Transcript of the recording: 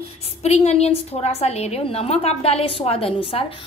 Spring onions थोड़ा सा ले रही हूँ, नमक आप डालें स्वाद अनुसार।